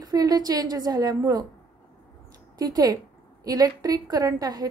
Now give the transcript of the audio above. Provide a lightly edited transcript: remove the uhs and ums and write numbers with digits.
Field change झाल्यामुळं तिथे electric current आहे.